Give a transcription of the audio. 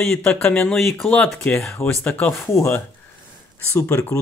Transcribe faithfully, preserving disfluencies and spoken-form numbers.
Та кам'яної кладки. Ось така фуга. Супер крута.